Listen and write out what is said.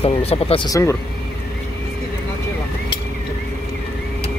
L-a lăsat pe tase singur. Deschidem acela.